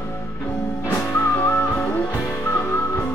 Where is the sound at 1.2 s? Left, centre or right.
Left.